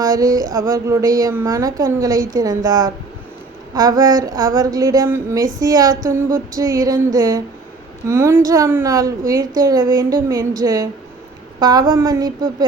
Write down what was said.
அவர்களுடைய மனக்கண்களைத் திறந்தார். அவர் அவர்களிடம், மெசியா துன்புற்று இறந்து மூன்றாம் நாள் உயிர்த்தெழ வேண்டும் என்று பாவமன்னிப்பு.